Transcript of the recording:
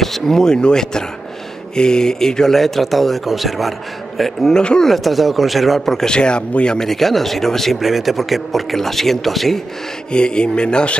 Es muy nuestra y yo la he tratado de conservar. No solo la he tratado de conservar porque sea muy americana, sino simplemente porque la siento así y me nace.